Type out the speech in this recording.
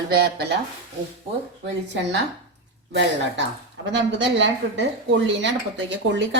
വേപ്പില, ഉപ്പ്, വെളിച്ചെണ്ണ, വെള്ളം കേട്ടോ. അപ്പം നമുക്കിതെല്ലാം ഇട്ടിട്ട് കൊള്ളീനെ അടുപ്പത്ത് വയ്ക്കുക. കൊള്ളി.